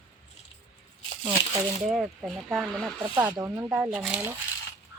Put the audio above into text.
മൂത്തതിന്റെ പിന്നെ കാമ്പിന് അത്ര പദമൊന്നും ഉണ്ടാവില്ല, എന്നാലും.